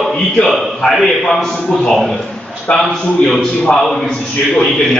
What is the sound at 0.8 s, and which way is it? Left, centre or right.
Speech, centre.